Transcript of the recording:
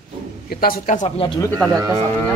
Kita shootkan sapinya dulu, kita lihatkan sapinya.